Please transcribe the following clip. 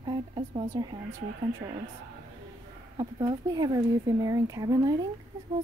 Pad, as well as our hands-free controls. Up above, we have our rearview mirror and cabin lighting, as well.